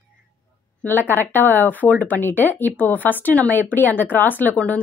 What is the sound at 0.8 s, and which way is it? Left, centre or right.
Speech, left.